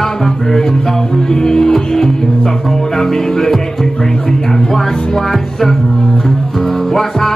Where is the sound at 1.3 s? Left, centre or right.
Centre.